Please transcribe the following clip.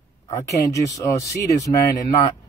I can't just see this, man, and not